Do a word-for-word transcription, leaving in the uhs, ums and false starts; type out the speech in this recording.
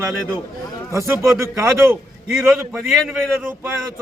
రాలేదు, పసుపు బోర్డు కాదు. ఈ రోజు పదిహేను వేల రూపాయల.